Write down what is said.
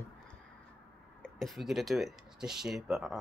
If we're gonna do it this year, but